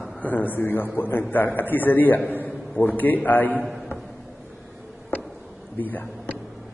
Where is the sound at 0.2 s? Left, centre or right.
Left.